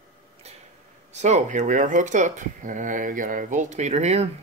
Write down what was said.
So here we are hooked up. I got a voltmeter here.